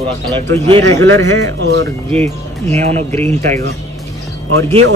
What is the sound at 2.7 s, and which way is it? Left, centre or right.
Speech, right.